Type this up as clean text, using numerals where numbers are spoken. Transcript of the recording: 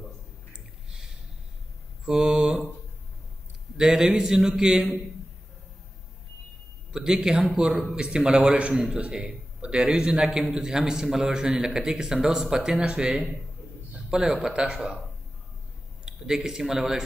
خو دایروي زینو کې په دې کې هم کور استعمالولی شو موږ تاسې، په دایروي زینه کې موږ تاسې هم استعمالولی شو. لکه دې کې سنډوس پتې نه شوې، خپله یوه پته شوه، په دې کې استعمالولی شو.